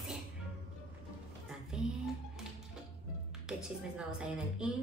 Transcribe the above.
A ver qué chismes nuevos hay en el.